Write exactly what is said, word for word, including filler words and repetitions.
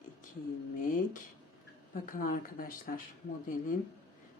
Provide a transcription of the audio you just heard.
iki ilmek. Bakın arkadaşlar, modelin.